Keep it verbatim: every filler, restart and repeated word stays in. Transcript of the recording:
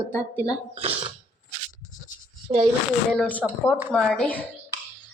ಗೊತ್ತಾಗ್ತಿಲ್ಲ. ದಯವಿಟ್ಟು ವಿಡಿಯೋ ನೋಡಿ ಸಪೋರ್ಟ್ ಮಾಡಿ.